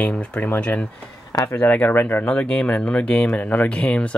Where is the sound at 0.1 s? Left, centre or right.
Left.